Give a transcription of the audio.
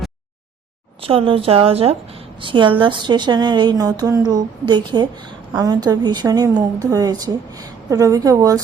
চলো যাওয়া যাক। শিয়ালদা স্টেশনের এই নতুন রূপ দেখে আমি তো ভীষণই মুগ্ধ হয়েছি। তো রবিকে বলছি।